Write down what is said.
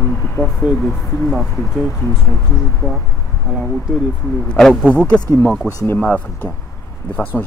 On ne peut pas faire des films africains qui ne sont toujours pas à la hauteur des films européens. Alors pour vous, qu'est-ce qui manque au cinéma africain de façon